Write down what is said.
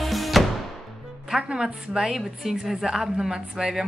Tag Nummer 2, beziehungsweise Abend Nummer 2. Wir haben